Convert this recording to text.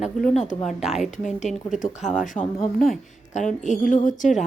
রান্নাগুলো না তোমার ডায়েট মেনটেন করে তো খাওয়া সম্ভব নয়, কারণ এগুলো হচ্ছে।